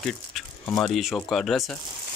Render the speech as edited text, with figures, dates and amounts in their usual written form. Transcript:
हमारी शॉप का एड्रेस है।